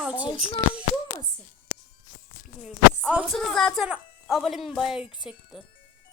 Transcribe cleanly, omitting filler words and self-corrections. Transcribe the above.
Altın almış olmasın? Bilmiyorum. Altını zaten abonemin bayağı yüksekti.